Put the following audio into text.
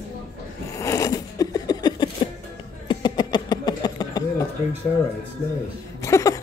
Yeah, let's bring Sarah. It's nice.